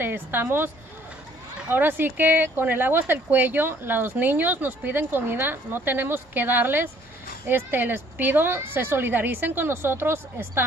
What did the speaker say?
Estamos ahora sí que con el agua hasta el cuello, los niños nos piden comida, no tenemos que darles. Les pido se solidaricen con nosotros.